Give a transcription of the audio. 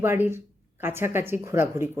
বাড়ির কাছাকাছি ঘোরাঘুরি।